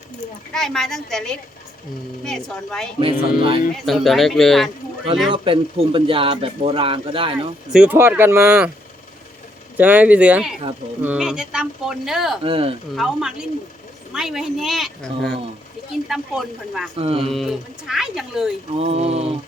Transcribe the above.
ได้มาตั้งแต่เล็ก แม่สอนไว้ แม่สอนไว้ ตั้งแต่เล็กเลย เขาเรียกว่าเป็นภูมิปัญญาแบบโบราณก็ได้เนาะ สืบทอดกันมา ใช่ไหมพี่เสือ ครับผม แม่จะตำปนเด้อ เออ เขาหมักลิ้นไม่ไว้ให้แน่ อ๋อ จะกินตำปนเพิ่นว่า เออ เออมันช้าจังเลย อ๋อ